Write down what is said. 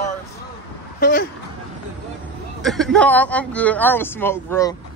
No, I'm good. I don't smoke, bro.